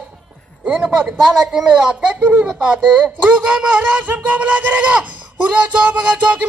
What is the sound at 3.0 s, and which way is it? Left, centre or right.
Speech, right.